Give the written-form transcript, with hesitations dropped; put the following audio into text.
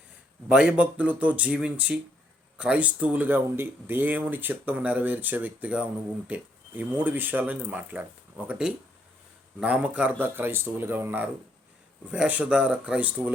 భయభక్తులతో జీవించి క్రైస్తవులుగా ఉండి దేవుని చిత్తం నెరవేర్చే వ్యక్తిగా నువ్వు ఉంటే, ఈ మూడు విషయాలను నేను మాట్లాడుతాను. ఒకటి, నామకార్థ క్రైస్తవులుగా ఉన్నారు, వేషధార క్రైస్తవులు.